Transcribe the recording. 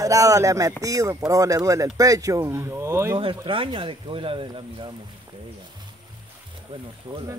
Le ha metido, por eso le duele el pecho. Nos extraña de que hoy la miramos ella. Bueno, sola.